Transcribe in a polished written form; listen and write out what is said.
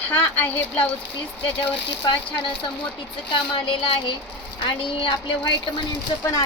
हा आहे blouse piece, त्याच्यावरती पहा छान असं मोतीचं काम आलेलं आहे आणि आपले व्हाईट मण्यांचं पण.